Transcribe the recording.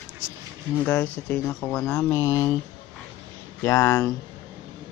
Yan guys, ito yung nakuha namin. Yan.